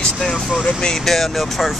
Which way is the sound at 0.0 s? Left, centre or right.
Centre.